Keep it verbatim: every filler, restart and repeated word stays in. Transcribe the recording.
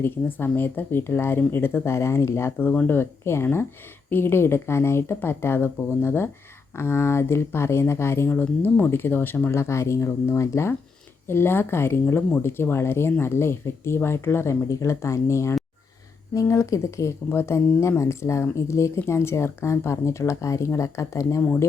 ഇരിക്കുന്ന സമയത്ത് വീട്ടിലാരും എടുത്തു തരാനില്ലാത്തത് കൊണ്ടുമൊക്കെയാണ് വീഡിയോ എടുക്കാനായിട്ട് പറ്റാതെ പോകുന്നത്. അതിൽ പറയുന്ന കാര്യങ്ങളൊന്നും മുടിക്ക് ദോഷമുള്ള കാര്യങ്ങളൊന്നുമല്ല. എല്ലാ കാര്യങ്ങളും മുടിക്ക് വളരെ നല്ല എഫക്റ്റീവായിട്ടുള്ള റെമഡികൾ തന്നെയാണ്. നിങ്ങൾക്കിത് കേൾക്കുമ്പോൾ തന്നെ മനസ്സിലാകും, ഇതിലേക്ക് ഞാൻ ചേർക്കാൻ പറഞ്ഞിട്ടുള്ള കാര്യങ്ങളൊക്കെ തന്നെ മുടി.